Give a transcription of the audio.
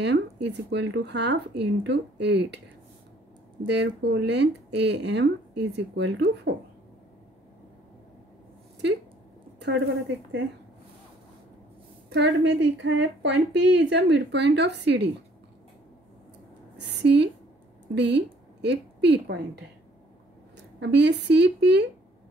M is equal to half into 8. Therefore length AM is equal to 4. ठीक, third वाला देखते हैं। Third में दिखा है point P is a mid point of CD. CD ये P point है। अभी ये CP।